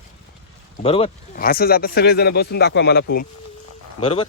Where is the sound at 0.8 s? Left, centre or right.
Centre.